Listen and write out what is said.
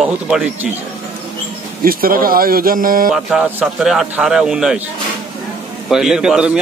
बहुत बड़ी चीज है। इस तरह का आयोजन हुआ था 17, 18, 19 पहले के दरमियान।